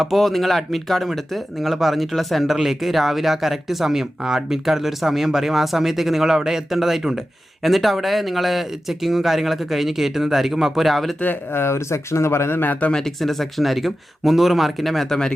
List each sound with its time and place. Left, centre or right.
0.2 s speech: centre
11.5 s speech: left
12.3 s speech: left
12.9 s speech: centre